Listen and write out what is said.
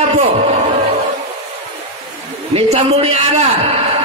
Apo? Ni tambuli ada.